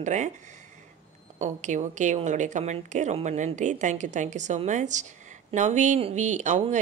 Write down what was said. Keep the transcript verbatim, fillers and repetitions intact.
பண்ணுறேன். Okay okay, உங்களுடைய கமெண்ட்க்கு ரொம்ப நன்றி. Thank you thank you so much. Naveen V அவங்க.